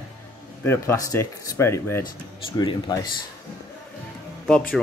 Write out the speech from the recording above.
Bit of plastic, sprayed it red, screwed it in place. Bob's your